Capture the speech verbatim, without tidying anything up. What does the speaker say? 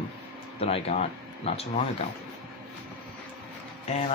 that I got not too long ago. And